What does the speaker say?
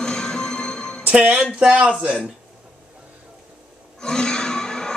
10,000.